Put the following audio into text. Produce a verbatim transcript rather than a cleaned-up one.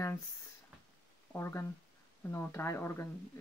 Organ, you know, try organ.